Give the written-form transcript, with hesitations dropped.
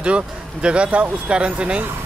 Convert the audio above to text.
जो जगह था उस कारण से नहीं।